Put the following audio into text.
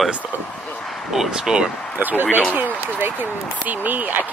That stuff. Oh, explore. That's what we doing. Because they can see me. I